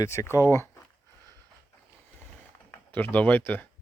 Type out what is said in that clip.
Цікаво. Тож давайте.